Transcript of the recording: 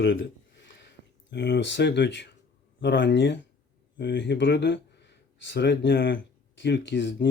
Гібриди. Все йдуть ранні гібриди. Середня кількість днів.